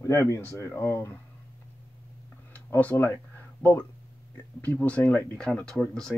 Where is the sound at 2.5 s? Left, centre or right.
Left.